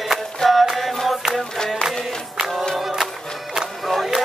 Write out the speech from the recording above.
Estaremos siempre listos.